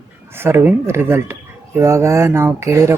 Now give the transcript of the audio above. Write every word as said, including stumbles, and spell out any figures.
Serving result. ಇವಾಗ ನಾವು ಕೇಳಿರೋ.